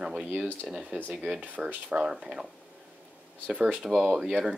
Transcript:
Rebel used and if it's a good first fire alarm panel. So first of all, the Yatron